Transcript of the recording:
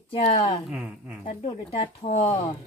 စၢ်, တၢ်ဒိၣ်ဒီးတၢ်ထီ,